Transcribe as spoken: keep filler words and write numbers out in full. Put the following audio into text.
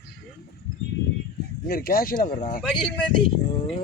இங்க கேஷ் எல்லாம் வர்றா. மகிழ்மதி.